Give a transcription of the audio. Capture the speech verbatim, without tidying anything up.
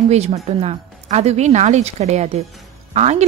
Language மட்டும்தான், அதுவே knowledge கிடையாது. ஆங்கில.